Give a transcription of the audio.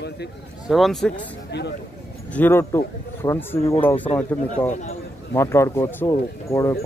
7602. Friends, ఇవి కూడా అవసరం అయితే మీకు మాట్లాడుకోవచ్చు. కోడే.